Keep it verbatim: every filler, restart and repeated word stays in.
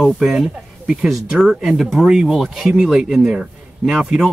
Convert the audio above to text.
Open because dirt and debris will accumulate in there. Now, if you don't